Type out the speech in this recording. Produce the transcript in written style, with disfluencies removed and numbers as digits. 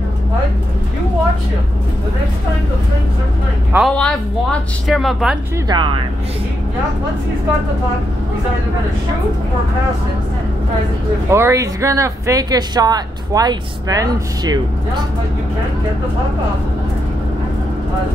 You watch him. The next time the Flames are playing. Oh, I've watched him a bunch of times. Yeah, once he's got the puck, he's either going to shoot or pass it. Or he's going to fake a shot twice, then shoot. Yeah, but you can't get the puck off of him.